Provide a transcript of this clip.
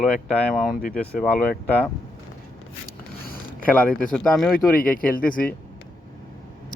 একটা অ্যামাউন্ট দিতেছে, ভালো একটা খেলা দিতেছে। তো আমি ওই তরিকায় খেলতেছি।